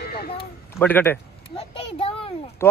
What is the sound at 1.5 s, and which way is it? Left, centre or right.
A child's voice, centre.